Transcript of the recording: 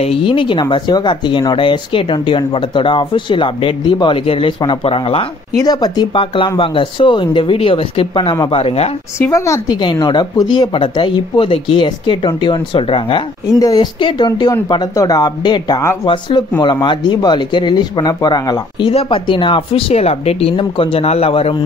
இன்னைக்கு நம்ம சிவகார்த்திகேயனோட SK21 படத்தோட அஃபிஷியல் அப்டேட் தீபாவளிக்கு ரிலீஸ் பண்ண போறாங்களா, இதை பத்தி பார்க்கலாம் வாங்க. ஸோ இந்த வீடியோவை ஸ்கிப் பண்ணாம பாருங்க. சிவகார்த்திகேயனோட புதிய படத்தை இப்போதைக்கு SK21 சொல்றாங்க. இந்த SK21 படத்தோட அப்டேட்டா ஃபர்ஸ்ட் லுக் மூலமா தீபாவளிக்கு ரிலீஸ் பண்ண போறாங்களாம். இதை பத்தின அஃபிஷியல் அப்டேட் இன்னும் கொஞ்ச நாள்ல வரும்.